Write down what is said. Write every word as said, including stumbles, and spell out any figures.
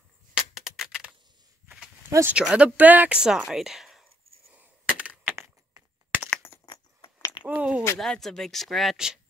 Let's try the back side. Oh, that's a big scratch.